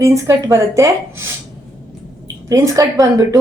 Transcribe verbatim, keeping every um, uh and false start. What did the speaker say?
Prince cut ಬರುತ್ತೆ. Prince cut ಬಂದ್ಬಿಟ್ಟು.